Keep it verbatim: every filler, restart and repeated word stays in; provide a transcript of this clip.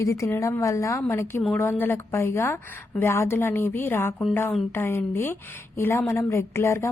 ఇది తినడం వల్ల మనకి మూడు వందలకు పైగా వ్యాధులు అనేవి రాకుండా ఉంటాయండి. ఇలా మనం రెగ్యులర్గా.